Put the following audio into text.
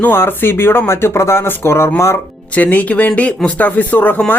RCBയുടെ മറ്റ് പ്രധാന സ്കോറർമാർ. ചെന്നൈക്ക് വേണ്ടി മുസ്താഫിസുർ റഹ്മാൻ